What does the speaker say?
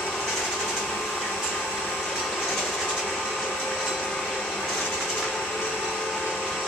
(no speech)